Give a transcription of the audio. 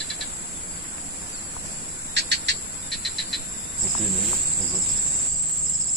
Ini.